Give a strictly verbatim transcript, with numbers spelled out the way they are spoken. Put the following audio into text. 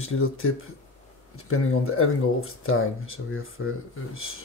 This little tip depending on the angle of the tine. So we have a, a